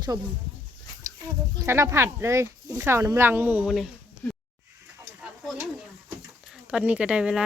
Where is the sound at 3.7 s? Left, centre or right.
Centre.